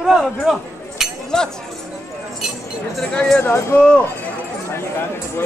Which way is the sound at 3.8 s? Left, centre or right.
Centre.